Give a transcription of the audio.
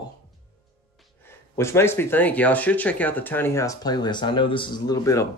Which makes me think y'all should check out the tiny house playlist. I know this is a little bit of